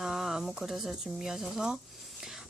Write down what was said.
아무 그릇을 준비하셔서.